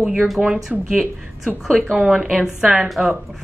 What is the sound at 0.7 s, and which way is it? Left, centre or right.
Speech, centre.